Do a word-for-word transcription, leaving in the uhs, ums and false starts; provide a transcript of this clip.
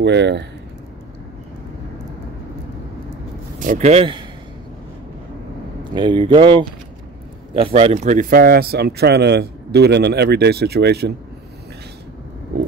Where? Okay, there you go. That's writing pretty fast. I'm trying to do it in an everyday situation.